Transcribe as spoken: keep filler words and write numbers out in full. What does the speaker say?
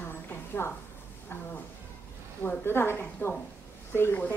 啊，感召，呃，我得到了感动，所以我在。